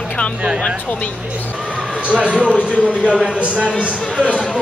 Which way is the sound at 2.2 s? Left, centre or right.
Right.